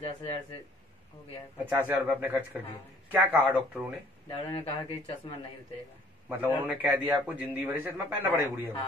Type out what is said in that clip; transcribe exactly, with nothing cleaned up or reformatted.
पचास हजार से हो गया है। पचास हजार रुपये आपने खर्च कर दिए। हाँ। क्या कहा डॉक्टरों ने? डॉक्टर ने कहा कि चश्मा नहीं उतरेगा। मतलब उन्होंने कह दिया आपको जिंदगी भर चश्मा पहनना पड़ेगा गुड़िया को। हाँ।